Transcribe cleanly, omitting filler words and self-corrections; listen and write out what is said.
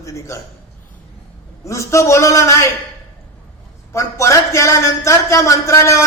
त्यांनी काय नुसतं बोलवलं नाही, पण परत गेल्यानंतर त्या मंत्रालयावर.